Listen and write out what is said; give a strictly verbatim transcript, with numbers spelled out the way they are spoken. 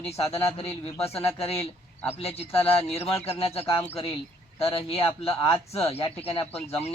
साधना करेल, विपासना करेल, आपल्या चित्ताला निर्मळ करण्याचं काम करेल. तर हे आपलं आजचं या ठिकाणी आपण जमण्या.